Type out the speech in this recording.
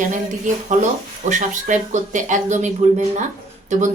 চ্যানেলটিকে ফলো ও সাবস্ক্রাইব করতে একদমই ভুলবেন না। তো।